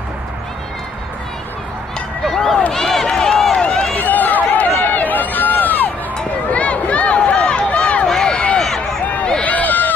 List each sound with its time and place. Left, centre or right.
2.2 s run: centre
3.9 s run: left
6.5 s run: left; by 9.0 s centre
9.4 s run: left